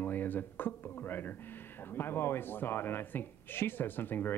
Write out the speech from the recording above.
As a cookbook writer. I've always thought, and I think she says something very